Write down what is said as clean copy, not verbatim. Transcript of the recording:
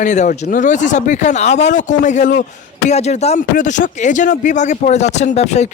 জানিয়ে দেওয়ার জন্য রয়েছে সাব্বির খান। আবারও কমে গেল পেঁয়াজের দাম। প্রিয় দর্শক, এ যেন বিভাগে পড়ে যাচ্ছেন ব্যবসায়িক।